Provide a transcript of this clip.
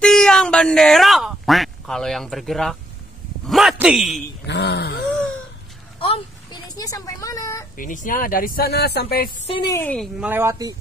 Tiang bendera. Kalau yang bergerak mati. Nah. Om, finishnya sampai mana? Finishnya dari sana sampai sini, melewati.